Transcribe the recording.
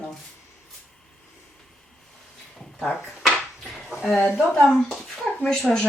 Tak. Dodam, tak myślę, że